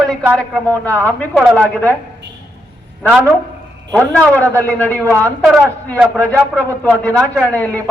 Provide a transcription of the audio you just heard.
ಕಾರ್ಯಕ್ರಮವನ್ನು ಹಮ್ಮಿಕೊಳ್ಳಲಾಗಿದೆ. ನಾನು ಹೊನ್ನಾವರದಲ್ಲಿ ನಡೆಯುವ ಅಂತಾರಾಷ್ಟ್ರೀಯ ಪ್ರಜಾಪ್ರಭುತ್ವ ದಿನಾಚರಣೆಯಲ್ಲಿ.